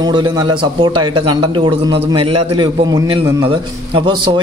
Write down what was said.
കൂടുതൽ നല്ല സപ്പോർട്ടായിട്ട് കണ്ടന്റ് കൊടുക്കുന്നതും എല്ലാത്തിലും ഇപ്പോൾ മുന്നിൽ നിന്നത്. അപ്പോൾ.